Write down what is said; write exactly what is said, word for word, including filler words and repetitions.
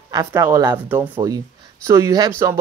After all I've done for you. So you help somebody.